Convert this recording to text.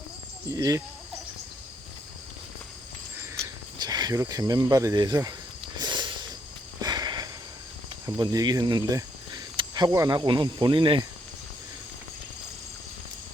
예. 자, 이렇게 맨발에 대해서 한번 얘기했는데 하고 안 하고는 본인의.